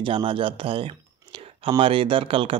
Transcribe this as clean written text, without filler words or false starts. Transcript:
जाना जाता है। हमारे इधर कलकत्ता।